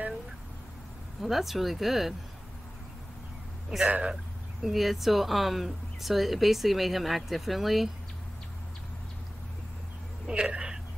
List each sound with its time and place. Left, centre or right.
1.2 s speech: centre
3.8 s speech: centre
4.6 s speech: centre
10.2 s a sound: centre